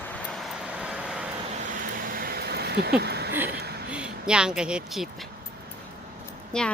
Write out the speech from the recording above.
ย่างก็เฮ็ดคลิป ย่าง